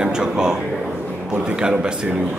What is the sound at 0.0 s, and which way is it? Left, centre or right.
Speech, centre.